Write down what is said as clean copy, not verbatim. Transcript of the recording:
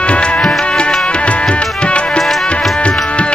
(no speech)